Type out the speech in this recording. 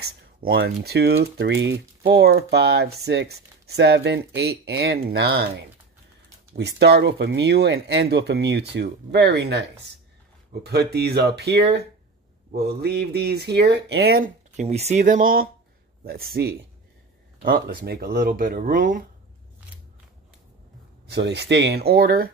1, 2, 3, 4, 5, 6, 7, 8, and 9. We start with a Mew and end with a Mewtwo. Very nice. We'll put these up here. We'll leave these here. And can we see them all? Let's see. Oh, let's make a little bit of room so they stay in order.